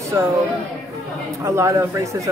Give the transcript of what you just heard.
So a lot of racism.